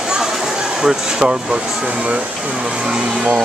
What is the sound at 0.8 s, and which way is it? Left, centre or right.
Speech, centre.